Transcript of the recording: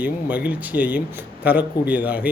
மகிழ்ச்சியையும் தரக்கூடியதாக.